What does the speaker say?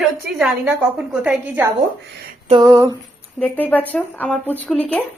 হচ্ছি, জানি না কখন কোথায় কি যাব। তো দেখতেই পাচ্ছ আমার পুচকুলিকে।